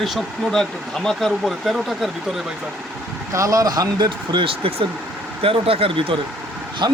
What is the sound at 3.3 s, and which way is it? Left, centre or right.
Speech, right.